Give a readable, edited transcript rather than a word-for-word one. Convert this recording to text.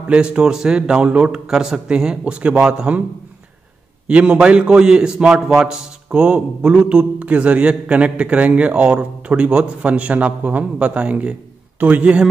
Play store से download कर सकते हैं। उसके बाद हम ये मोबाइल को, ये स्मार्ट वॉच को ब्लूटूथ के ज़रिए कनेक्ट करेंगे और थोड़ी बहुत फंक्शन आपको हम बताएंगे। तो ये है।